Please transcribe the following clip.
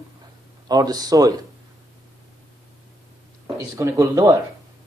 or the soil is going to go lower.